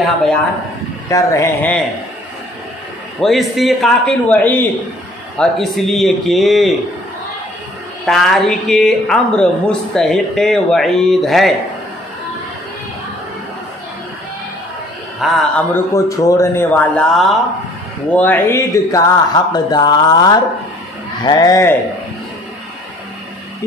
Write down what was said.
यहाँ बयान कर रहे हैं। वो इस्तिक़ाक़िल वईद, और इसलिए कि तारिक अम्र मुस्तहिक़ वईद है। हाँ, अम्र को छोड़ने वाला वईद का हकदार है।